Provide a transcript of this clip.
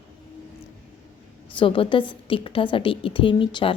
सोबतच तिखटासाठी इथे मी 4